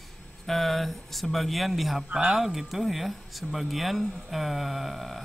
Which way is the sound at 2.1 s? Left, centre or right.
Right.